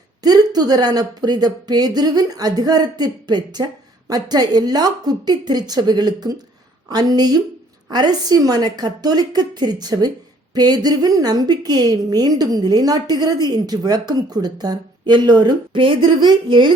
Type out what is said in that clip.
திருத்துதரான புனித பேதுருவின் அதிகாரத்தை பெற்ற மற்ற எல்லா குட்டி திருச்சபைகளுக்கும் அன்னையும் அரசியுமான கத்தோலிக்க திருச்சபை பேதுருவின் நம்பிக்கையை மீண்டும் நிலைநாட்டுகிறது என்று விளக்கம் கொடுத்தார். எல்லோரும் பேதுருவே.